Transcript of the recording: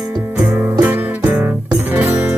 (no speech)